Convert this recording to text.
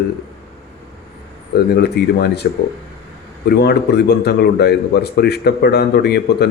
നിങ്ങൾ തീരുമാനിച്ചപ്പോൾ ഒരുപാട് പ്രതിബന്ധങ്ങളുണ്ടായിരുന്നു. പരസ്പരം ഇഷ്ടപ്പെടാൻ തുടങ്ങിയപ്പോൾ തന്നെ.